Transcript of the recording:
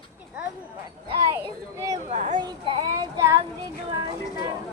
Ice cream வாங்கி தரேன், chocolate வாங்கி தரேன்.